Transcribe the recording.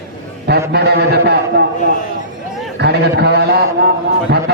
13వ జత కనికట్టుకోవాలా.